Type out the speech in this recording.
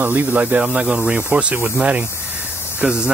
I'll leave it like that. I'm not going to reinforce it with matting because it's not.